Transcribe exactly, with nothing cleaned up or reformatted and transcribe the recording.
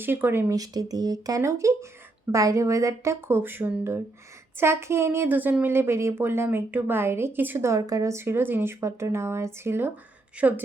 করে মিষ্টি দিয়ে, কেন কি বাইরে ওয়েদারটা খুব সুন্দর। চা খেয়ে নিয়ে দুজন মিলে বেরিয়ে পড়লাম একটু বাইরে, কিছু দরকারও ছিল, জিনিসপত্র নেওয়ার ছিল, সবজি।